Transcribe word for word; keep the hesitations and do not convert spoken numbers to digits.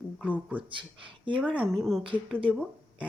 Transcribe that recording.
Glow করছে। এবার আমি মুখে একটু দেবো।